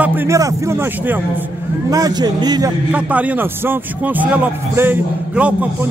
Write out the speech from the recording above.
Na primeira fila nós temos Nádia Emília, Catarina Santos, Consuelo Lopes Freire, Glauco Antônio.